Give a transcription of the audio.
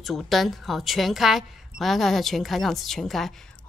主灯，好，全开，好，要看一下全开这样子全开。